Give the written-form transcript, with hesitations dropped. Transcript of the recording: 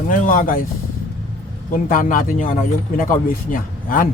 Ngayon mga guys, puntahan natin yung ano, yung pinaka-base niya. Yan.